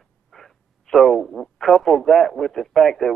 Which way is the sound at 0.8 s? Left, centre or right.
Centre.